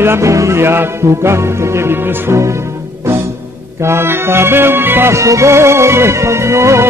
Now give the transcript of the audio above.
Mía, tu canto que bien me suena, cántame un paso doble español.